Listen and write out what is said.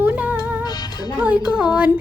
นา คอยก่อน